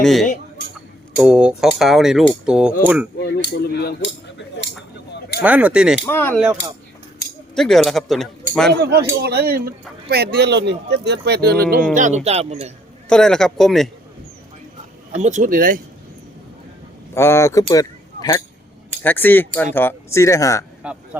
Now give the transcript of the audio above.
นี่ ตัวขาวๆ นี่ลูกตัวพุ่น เออ ลูกตัวเหลืองๆ พุ่น ม่านบ่ตินี่ ม่านแล้วครับ จักเดือนแล้วครับตัวนี้ ม่าน โอ้ มันพร้อมสิออกแล้วนี่ มัน 8 เดือนแล้วนี่ 7 เดือน 8 เดือนแล้ว นมจ้า นมจ้าหมดเลย เท่าไหร่ล่ะครับคมนี่ เอาหมดชุดนี่เลย คือเปิดแพ็คสี่ วันเถาะ สี่ได้ห้า ครับ